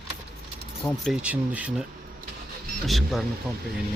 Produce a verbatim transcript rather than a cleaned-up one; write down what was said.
Komple için dışını, ışıklarını komple yeniledik.